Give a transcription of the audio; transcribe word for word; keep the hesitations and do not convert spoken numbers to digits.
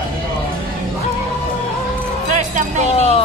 First of many.